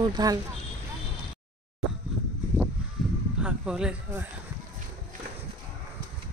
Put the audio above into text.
বহুত ভাল। পাগলে।